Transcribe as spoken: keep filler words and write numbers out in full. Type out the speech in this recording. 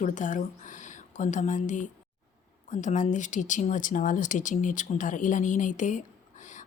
కుడతారు. కొంతమంది కొంతమంది స్టిచ్చింగ్ వచ్చిన వాళ్ళు స్టిచ్చింగ్ నేర్చుకుంటారు. ఇలా నేనైతే.